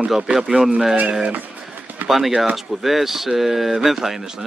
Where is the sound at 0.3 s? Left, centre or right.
Centre.